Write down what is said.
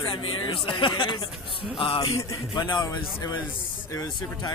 30 meters. 30 meters. But no, it was super tiring.